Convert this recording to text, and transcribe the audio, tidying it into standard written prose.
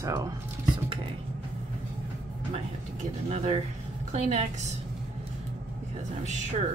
So it's okay. I might have to get another Kleenex because I'm sure.